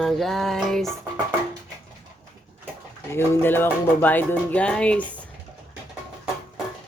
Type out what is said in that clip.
Guys. Yung dalawa kong babae doon, guys.